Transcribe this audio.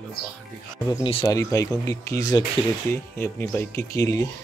अब अपनी सारी बाइकों की कीज़ रखी रहती है, ये अपनी बाइक की की लिए।